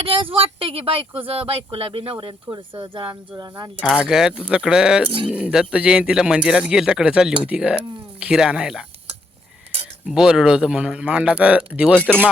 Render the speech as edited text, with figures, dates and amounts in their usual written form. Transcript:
वेळेस वाटतंय की बायकोला बी नवऱ्यानं थोडस जळान जुळान आणलं. अगं, तू तिकडं दत्त जयंतीला मंदिरात गेली, तिकडे चालली होती का खीर आणायला, बोलवलं होतं म्हणून. मांडा आता दिवस तर.